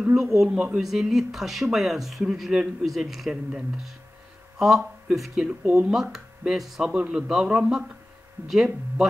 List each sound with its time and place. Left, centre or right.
0.0 s a man's voice: centre
4.6 s speech: centre
5.5 s speech: right
5.9 s a man's voice: centre